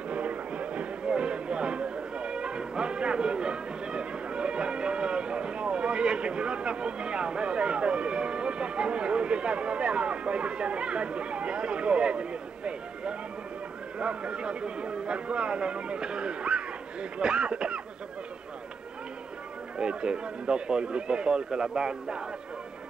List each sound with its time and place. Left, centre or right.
0.1 s music: right
13.9 s speech: right
19.8 s speech: right